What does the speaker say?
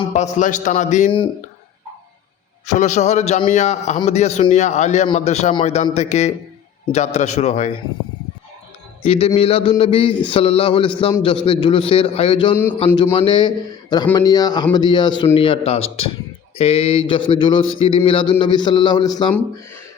পাঁচলাইশ থানাধীন ষোলশহর জামিয়া আহমদিয়া সুন্নিয়া আলিয়া মাদ্রাসা ময়দান থেকে যাত্রা শুরু হয়। ঈদে মিলাদুন্নবী সাল্লাল্লাহু আলাইহি ইসলাম জশ্নে জুলুসের আয়োজন আঞ্জুমানে রহমানিয়া আহমদিয়া সুন্নিয়া ট্রাস্ট। এই জশ্নে জুলুস ঈদে মিলাদুন্নবী সাল্লাল্লাহু আলাইহি ইসলাম।